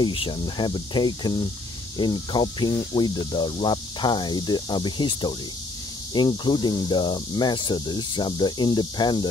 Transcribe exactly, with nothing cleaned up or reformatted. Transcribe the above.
Have taken in coping with the rough tide of history, including the methods of the independent.